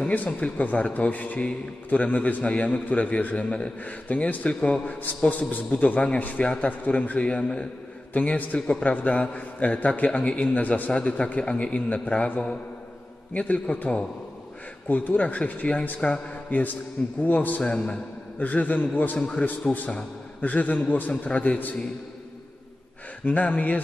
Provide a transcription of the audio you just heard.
To nie są tylko wartości, które my wyznajemy, które wierzymy. To nie jest tylko sposób zbudowania świata, w którym żyjemy. To nie jest tylko, prawda, takie, a nie inne zasady, takie, a nie inne prawo. Nie tylko to. Kultura chrześcijańska jest głosem, żywym głosem Chrystusa, żywym głosem tradycji. Nam Jezus